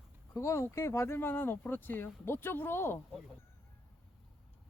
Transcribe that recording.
그건 오케이 받을 만한 어프로치예요. 멋져 불어.